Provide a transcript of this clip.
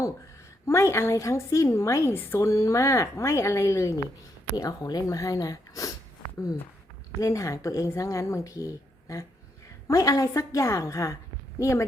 ไม่อะไรทั้งสิ้นไม่ซนมาก ไม่อะไรเลยนี่ นี่เอาของเล่นมาให้นะ เล่นหางตัวเองซะงั้นบางทีนะ ไม่อะไรสักอย่างค่ะ นี่ไม่